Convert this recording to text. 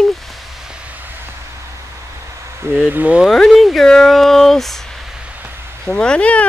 Good morning, girls. Come on out.